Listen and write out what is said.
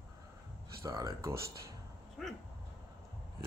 Stare kosti.